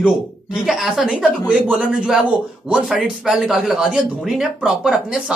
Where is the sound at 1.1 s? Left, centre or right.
Centre.